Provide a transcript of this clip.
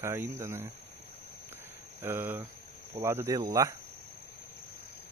Ainda, né? O lado de lá.